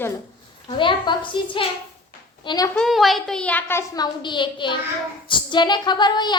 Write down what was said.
ચલો, હવે આ પક્ષી છે, એને શું હોય તો એ આકાશમાં ઉડી શકે? જેને ખબર હોય.